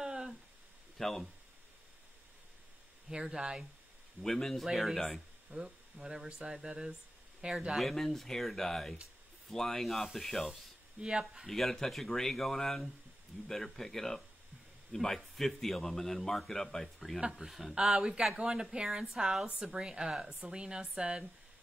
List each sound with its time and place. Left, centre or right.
0.0 s a sound: centre
0.9 s speech: centre
3.1 s a woman's voice: centre
4.2 s a man's voice: centre
5.5 s speech: right
5.9 s a woman's voice: centre
7.8 s a man's voice: centre
11.0 s a woman's voice: centre
11.4 s a man's voice: centre
17.2 s a woman's voice: centre
17.5 s a woman's voice: centre